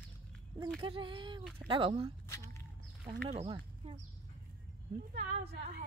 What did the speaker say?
Đừng có ra. Đói bụng không? Tao không đói bụng à? Không.